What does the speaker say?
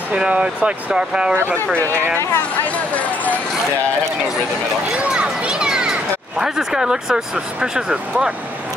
You know, it's like star power, but for your hands. I have rhythm. Yeah, I have no rhythm at all. Why does this guy look so suspicious as fuck?